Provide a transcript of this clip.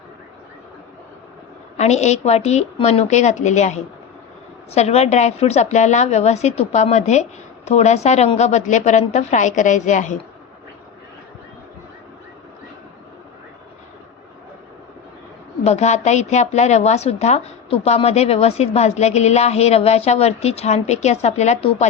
आणि 1 वाटी मनुके घातलेले आहेत. सर्व ड्रायफ्रूट्स आपल्याला व्यवस्थित तुपामध्ये थोडासा रंग बदलेपर्यंत फ्राय करायचे आहे. बघा, आता इथे आपला रवासुद्धा तुपामध्ये व्यवस्थित भाजला गेलेला आहे. रव्याच्या वरती छानपैकी असं आपल्याला तूप